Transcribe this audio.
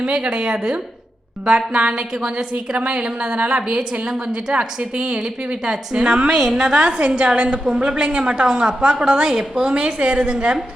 கிடையாது. பட் நான் அன்னைக்கு கொஞ்சம் சீக்கிரமாக எழும்புனதுனால அப்படியே செல்லம் கொஞ்சிட்டு அக்ஷயத்தையும் எழுப்பி விட்டாச்சு. நம்ம என்னதான் செஞ்சாலும் இந்த பொம்பளை பிள்ளைங்க மட்டும் அவங்க அப்பா கூட தான் எப்போவுமே சேருதுங்க.